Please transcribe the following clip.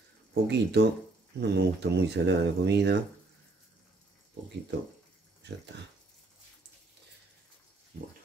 Poquito, no me gusta muy salada la comida. Poquito, ya está. Bueno.